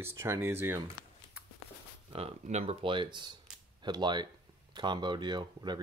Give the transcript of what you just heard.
Chinesium number plates, headlight combo deal, whatever